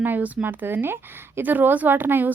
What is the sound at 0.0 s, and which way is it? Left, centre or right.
Speech, right.